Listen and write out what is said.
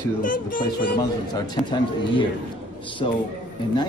To the place where the Muslims are 10 times a year. So in